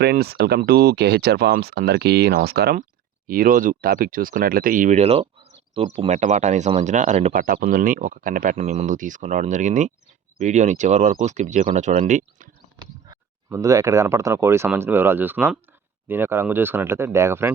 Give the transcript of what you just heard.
Friends, welcome to KHR farms. అందరికీ నమస్కారం. ఈరోజు టాపిక్ చూసుకున్నట్లయితే ఈ వీడియోలో తూర్పు మెట్టవాటానికి సంబంధించిన రెండు పట్టాపుంజుల్ని, ఒక కన్నెపేటని మీ ముందుకు తీసుకుని రావడం జరిగింది. వీడియోని చివరి వరకు స్కిప్ చేయకుండా చూడండి. ముందుగా ఇక్కడ కనపడుతున్న కోడికి సంబంధించిన వివరాలు చూసుకుందాం. దీని యొక్క రంగు చూసుకున్నట్లయితే డేగ ఫ్రెండ్స్.